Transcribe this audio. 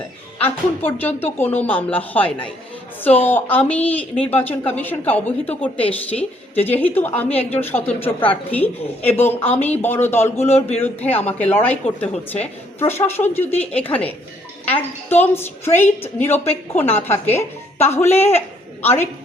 এখন পর্যন্ত কোনো মামলা হয় নাই। সো আমি নির্বাচন কমিশনকে অবহিত করতে এসেছি যে যেহেতু আমি একজন স্বতন্ত্র প্রার্থী এবং আমি বড় দলগুলোর বিরুদ্ধে আমাকে লড়াই করতে হচ্ছে, প্রশাসন যদি এখানে একদম স্ট্রেইট নিরপেক্ষ না থাকে তাহলে আরেক।